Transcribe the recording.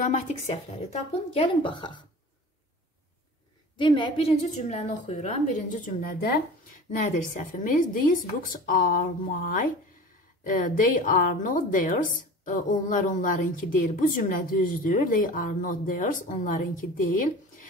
Qrammatik səhvləri tapın. Gəlin baxaq. Demək, birinci cümləni oxuyuram. Birinci cümlədə nədir səhvimiz? These books are my, they are not theirs. Onlar onlarınki deyil. Bu cümlə düzdür. They are not theirs. Onlarınki deyil.